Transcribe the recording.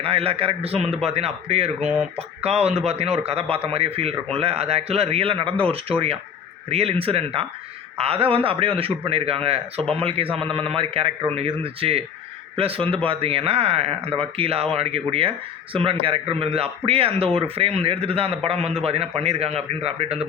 ஏன்னா எல்லா கேரக்டர்ஸும் வந்து பார்த்தீங்கன்னா அப்படியே இருக்கும். பக்கா வந்து பார்த்தீங்கன்னா ஒரு கதை பார்த்த மாதிரியே ஃபீல் இருக்கும்ல. அது ஆக்சுவலாக ரியலாக நடந்த ஒரு ஸ்டோரியாக, ரியல் இன்சிடென்ட்டாக அதை வந்து அப்படியே வந்து ஷூட் பண்ணியிருக்காங்க. ஸோ பம்மல் கே சம்பந்தம் அந்த மாதிரி கேரக்டர் ஒன்று இருந்துச்சு. ப்ளஸ் வந்து பார்த்தீங்கன்னா அந்த வக்கீலாகவும் நடிக்கக்கூடிய சிம்ரன் கேரக்டரும் இருந்தது. அப்படியே அந்த ஒரு ஃப்ரேம் வந்து எடுத்துகிட்டு தான் அந்த படம் வந்து பார்த்தீங்கன்னா பண்ணியிருக்காங்க அப்படின்ற அப்டேட் வந்து.